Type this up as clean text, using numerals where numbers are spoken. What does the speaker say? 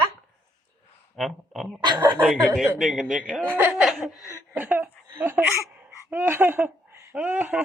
เอา เอา เอา เด้งขึ้นอีก เด้งขึ้นอีก